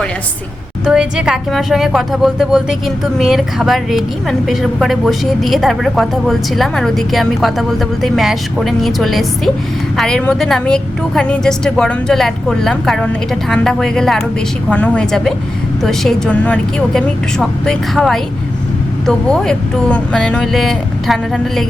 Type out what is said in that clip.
পরে আসছি। তো এই যে কাকিমার সঙ্গে কথা বলতে বলতে কিন্তু মেয়ের খাবার রেডি, মানে প্রেশার কুকারে বসিয়ে দিয়ে তারপরে কথা বলছিলাম। আর ওদিকে আমি কথা বলতে বলতেই ম্যাশ করে নিয়ে চলে এসেছি। আর এর মধ্যে না আমি একটুখানি জাস্ট গরম জল অ্যাড করলাম, কারণ এটা ঠান্ডা হয়ে গেলে আরও বেশি ঘন হয়ে যাবে, তো সেই জন্য আর কি। ওকে আমি একটু শক্তই খাওয়াই, তবুও একটু মানে নইলে ঠান্ডা ঠান্ডা লেগে।